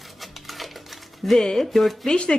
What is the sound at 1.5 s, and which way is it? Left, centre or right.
Speech, centre.